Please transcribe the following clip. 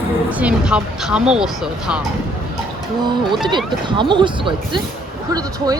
지금 다 먹었어요, 다. 와, 어떻게 이렇게 다 먹을 수가 있지? 그래도 저희.